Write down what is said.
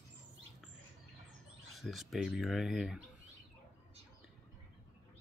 It's this baby right here.